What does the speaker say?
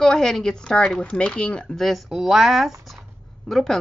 Go ahead and get started with making this last little pencil.